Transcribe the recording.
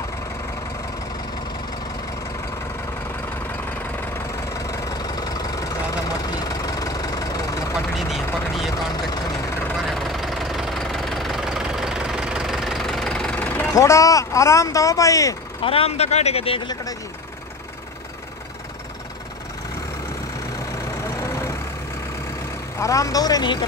ज्यादा माटी हो गया, पटड़ी नहीं है, पटड़ी है, कान ट्रैक्टर नहीं निकल पा रहा। थोड़ा आराम दो भाई, आराम तो काट के देख लिकड़ेगी। आराम दो रे नहीं।